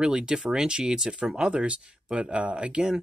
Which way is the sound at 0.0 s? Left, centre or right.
Right.